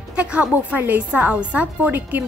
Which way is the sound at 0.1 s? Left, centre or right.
Centre.